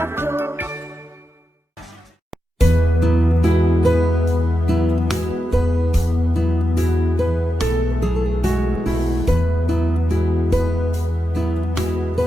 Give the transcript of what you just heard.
(no speech)